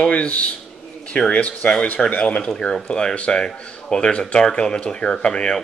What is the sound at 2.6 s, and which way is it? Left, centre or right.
Speech, left.